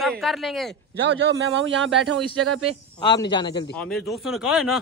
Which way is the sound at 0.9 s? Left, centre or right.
Right.